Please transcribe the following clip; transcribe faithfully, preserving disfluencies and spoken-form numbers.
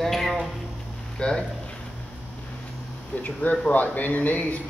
Down, okay? Get your grip right, bend your knees.